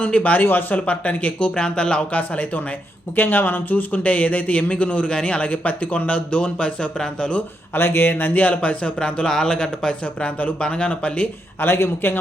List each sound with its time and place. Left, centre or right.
0.2 s speech: left
1.5 s speech: left
2.1 s speech: left
3.2 s speech: left
7.7 s a man's voice: left; by 9.9 s centre
10.0 s speech: left
10.6 s speech: left
11.6 s speech: left